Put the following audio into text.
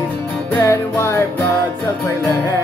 Red and white blood cells, platelets.